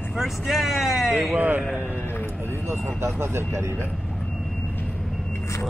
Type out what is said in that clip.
First day! Day one. Are these los fantasmas del Caribe?